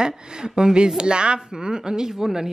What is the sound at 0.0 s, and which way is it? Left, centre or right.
A woman's voice, centre.